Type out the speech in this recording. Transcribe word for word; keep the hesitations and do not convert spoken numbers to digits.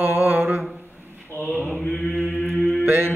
Αμήν.